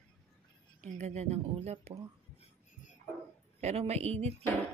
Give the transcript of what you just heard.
Ang ganda ng ulap, oh. Pero mainit yan.